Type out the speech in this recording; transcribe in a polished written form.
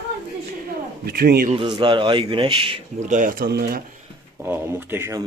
Bütün yıldızlar, ay, güneş burada yatanlara. Aa, muhteşem.